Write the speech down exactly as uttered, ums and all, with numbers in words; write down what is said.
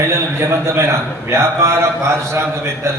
మహిళలు విజయవంతమైన వ్యాపార పారిశ్రామికవేత్తలు.